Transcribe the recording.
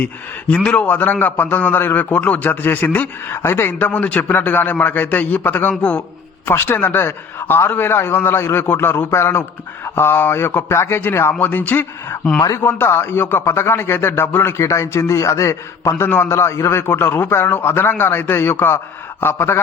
ఇందులో అదనంగా 1920 కోట్లు జత చేసింది. అయితే ఇంతకుముందు చెప్పినట్టుగానే మనకైతే ఈ పథకంకు ఫస్ట్ ఏంటంటే 6,520 కోట్ల రూపాయలను ఈ యొక్క ప్యాకేజీని ఆమోదించి మరికొంత ఈ యొక్క పథకానికి అయితే డబ్బులను కేటాయించింది. అదే 1920 కోట్ల రూపాయలను అదనంగానైతే ఈ యొక్క పథకానికి.